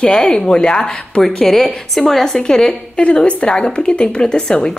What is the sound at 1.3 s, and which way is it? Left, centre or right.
A woman's voice, centre.